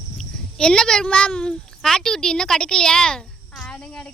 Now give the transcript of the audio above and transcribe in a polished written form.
என்ன பெருமா, ஆட்டுக்குட்டி இன்னும் கிடைக்கலையா? ஆடுங்க.